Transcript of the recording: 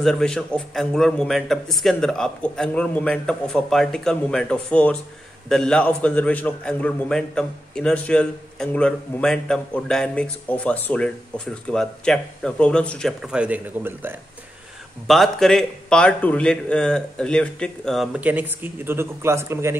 Conservation of angular momentum, इसके अंदर आपको angular momentum of a particle, moment of force, the law of conservation of angular momentum, inertial angular momentum और dynamics of a solid, और फिर उसके बाद problems to chapter 5 देखने को मिलता है। बात करें part 2 relativistic mechanics की, ये तो देखो क्लासिकल मैकेनिक्स।